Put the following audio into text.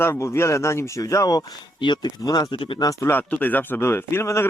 Bo wiele na nim się działo i od tych 12 czy 15 lat tutaj zawsze były filmy nagrywane.